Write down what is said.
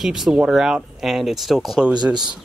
Keeps the water out and it still closes.